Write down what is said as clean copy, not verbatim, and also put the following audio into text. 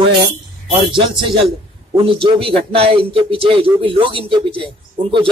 हुए हैं और जल्द से जल्द उन जो भी घटना है इनके पीछे, जो भी लोग इनके पीछे है, उनको।